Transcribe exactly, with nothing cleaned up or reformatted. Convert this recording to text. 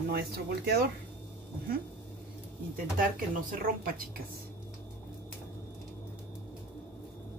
Nuestro volteador. Uh-huh. Intentar que no se rompa, chicas.